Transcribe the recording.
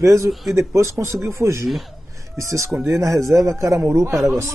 Preso e depois conseguiu fugir e se esconder na reserva Caramuru-Paraguaçu.